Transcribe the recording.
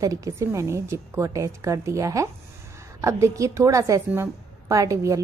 तरीके से मैंने जिप को अटैच कर दिया है। अब देखिए थोड़ा सा इसमें पार्टी वियर।